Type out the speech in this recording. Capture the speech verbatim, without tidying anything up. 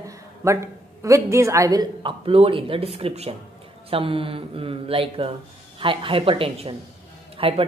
But with this I will upload in the description some um, like uh, hy- hypertension hyper.